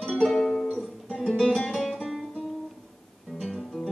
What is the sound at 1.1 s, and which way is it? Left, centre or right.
Music, centre.